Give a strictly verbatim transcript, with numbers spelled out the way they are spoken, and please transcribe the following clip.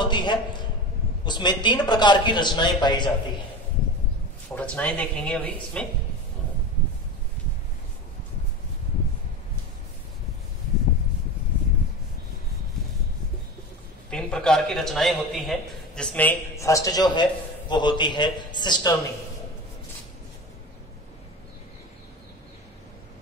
होती है उसमें तीन प्रकार की रचनाएं पाई जाती है और रचनाएं देखेंगे अभी इसमें। तीन प्रकार की रचनाएं होती है, जिसमें फर्स्ट जो है वो होती है सिस्टर्नी।